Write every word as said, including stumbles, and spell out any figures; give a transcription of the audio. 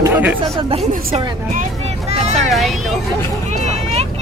No, that's not a dinosaur, anak. That's a rhino.